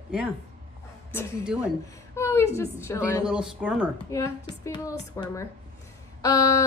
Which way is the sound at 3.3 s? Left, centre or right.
Centre.